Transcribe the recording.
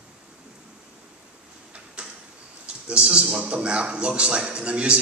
This is what the map looks like in the museum.